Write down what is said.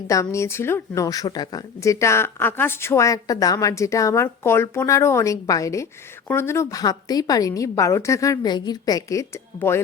দাম নিয়েছিল 900 টাকা, যেটা আকাশ ছোঁয়া একটা দাম, আর যেটা আমার কল্পনারও অনেক বাইরে। কোনোদিনও ভাবতেই পারিনি 12 টাকার ম্যাগির প্যাকেট বয়েল।